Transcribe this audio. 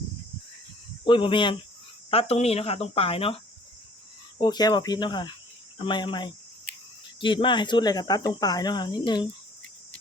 อุ้ยบ่แมนตัดตรงนี้เนาะค่ะ ตรงปลายเนาะ โอเคบ่ผิดเนาะค่ะเอาใหม่เอาใหม่ กรีดมาให้สุดเลยค่ะตัดตรงปลายเนาะค่ะนิดนึง